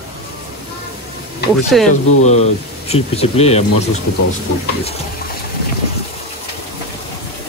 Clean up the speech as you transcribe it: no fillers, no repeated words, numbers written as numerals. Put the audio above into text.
Ух ты. Сейчас было чуть потеплее, я, может, искупался тут.